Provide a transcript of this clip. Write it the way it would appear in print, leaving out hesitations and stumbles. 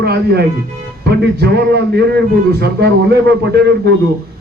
ಆದಿಯಾಗಿ ಪಂಡಿತ್ ಜವಾಹರ್ಲಾಲ್ ನೆಹರು ಇರ್ಬೋದು, ಸರ್ದಾರ್ ವಲ್ಲಭಾಯ್ ಪಟೇಲ್ ಇರ್ಬೋದು.